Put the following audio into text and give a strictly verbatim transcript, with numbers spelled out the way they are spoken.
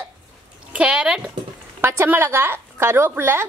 Carrot, பச்சை மிளகாய், கருவேப்பிலை.